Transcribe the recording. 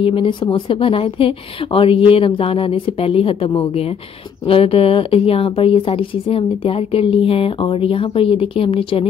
ये मैंने समोसे बनाए थे और ये रमज़ान आने से पहले ही ख़त्म हो गए हैं। और यहाँ पर ये सारी चीज़ें हमने तैयार कर ली हैं। और यहाँ पर ये देखिए हमने चने।